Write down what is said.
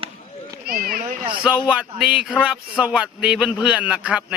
สวัสดีครับ สวัสดีเพื่อนๆนะครับ